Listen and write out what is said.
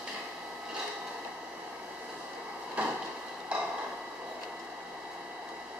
(no speech)